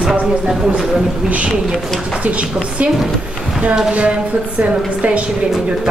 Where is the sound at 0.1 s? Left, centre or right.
Right.